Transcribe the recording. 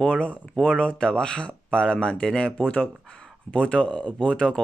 Pueblo trabaja para mantener puto.